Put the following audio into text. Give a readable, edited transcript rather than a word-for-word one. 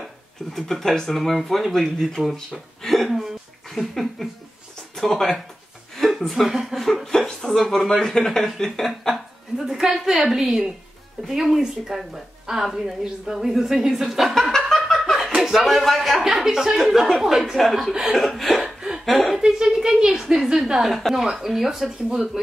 Ты пытаешься на моем фоне выглядеть лучше? Что это? Что за порнография? Это декольте, блин. Это ее мысли как бы. А, блин, они же с головы идут, они изо рта. Давай пока. Я еще не закончила. Это еще не конечный результат. Но у нее все-таки будут мысли.